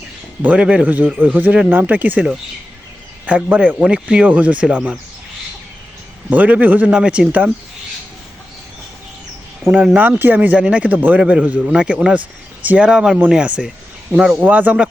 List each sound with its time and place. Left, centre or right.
0.4 s a man's voice: right
3.2 s a man's voice: right
4.3 s a man's voice: right
6.3 s a man's voice: right
9.7 s a man's voice: right
14.4 s a man's voice: right